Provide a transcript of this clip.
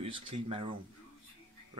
Is clean my room.